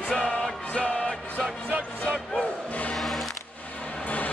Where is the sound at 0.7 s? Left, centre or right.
Left.